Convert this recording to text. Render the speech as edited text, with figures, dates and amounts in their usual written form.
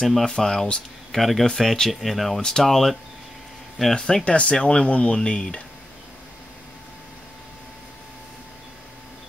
In my files. Got to go fetch it and I'll install it. And I think that's the only one we'll need.